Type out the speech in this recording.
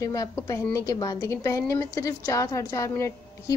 मैं आपको पहनने के बाद, लेकिन पहनने में सिर्फ 4-4.5 मिनट ही।